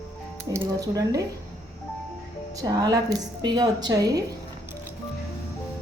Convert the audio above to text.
ఇదిగో చూడండి, చాలా క్రిస్పీగా వచ్చాయి.